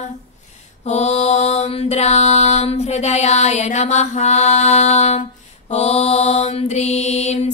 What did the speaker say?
ॐ द्रां हृदयाय नमः। ॐ द्रीं।